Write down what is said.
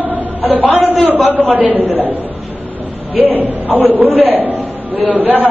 அந்த பானத்தை அவர் பார்க்க மாட்டேன் என்கிறார். ஏன்? அவங்களுக்கு கொள்கை வேக.